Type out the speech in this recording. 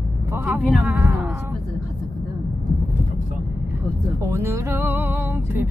캠핑하면서 싶어서 갔었거든. 없어? 없어. 오늘은.